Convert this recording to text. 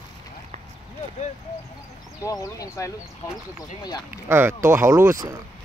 Tua hauv lub.